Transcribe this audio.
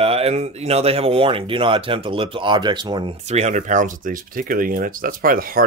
And, you know, they have a warning. Do not attempt to lift objects more than 300 pounds with these particular units. That's probably the hardest.